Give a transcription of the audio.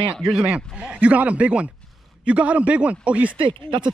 Man, you're the man. You got him, big one. You got him, big one. Oh, he's thick. That's a